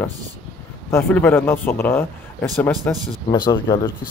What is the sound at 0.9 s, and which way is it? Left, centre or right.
Speech, centre.